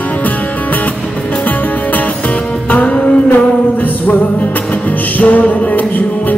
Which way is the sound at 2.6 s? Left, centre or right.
Left.